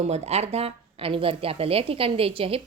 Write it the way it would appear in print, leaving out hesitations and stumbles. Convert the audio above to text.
मध अर्धा आणि वरती आपल्याला या ठिकाणी द्यायची आहे.